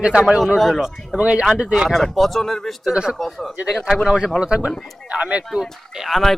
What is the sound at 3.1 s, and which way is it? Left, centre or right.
Speech, centre.